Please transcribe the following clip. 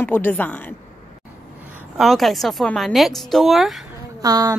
Design. Okay, so for my next door,